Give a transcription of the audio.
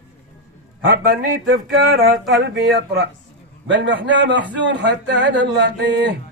هبني تفكاره قلبي يطرأ بالمحنة محزون حتى نلاقيه.